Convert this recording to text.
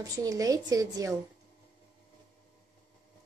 Вообще не для этих дел.